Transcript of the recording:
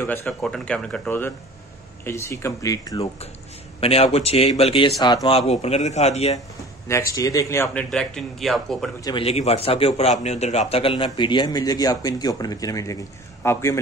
होगा इसका cotton cambric का ट्राउजर, ये जिसकी कंप्लीट लुक। मैंने आपको 6 बल्कि ये 7वां आपको ओपन करके दिखा दिया है। नेक्स्ट ये देख लें आपने, डायरेक्ट इनकी आपको ओपन पिक्चर मिल जाएगी। व्हाट्सएप के ऊपर आपने उधर रब्ता कर लेना, PDF मिल जाएगी आपको, इनकी ओपन पिक्चर मिल जाएगी आपको।